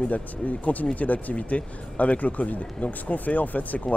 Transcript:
continuité d'activité avec le Covid. Donc ce qu'on fait en fait, c'est qu'on va